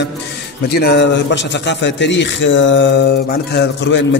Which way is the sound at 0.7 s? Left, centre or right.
Left.